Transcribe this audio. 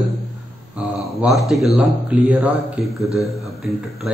வார்த்தைகள்லாம் கிளியராக கேட்குது அப்படின்ட்டு.